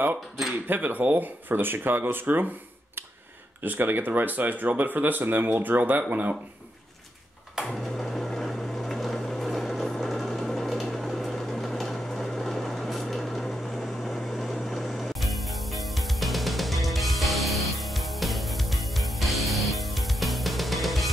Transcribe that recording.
Out the pivot hole for the Chicago screw. Just got to get the right size drill bit for this, and then we'll drill that one out.